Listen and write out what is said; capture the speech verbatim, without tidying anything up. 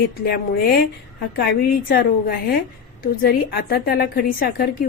घेतल्यामुळे हा काविळीचा रोग आहे, तो जरी आता त्याला खडीसाखर किंवा.